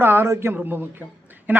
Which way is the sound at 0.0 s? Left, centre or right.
Right.